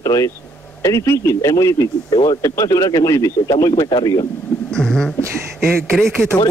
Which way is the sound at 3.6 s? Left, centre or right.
Left.